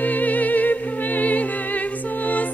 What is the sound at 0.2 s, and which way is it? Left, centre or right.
Music, left.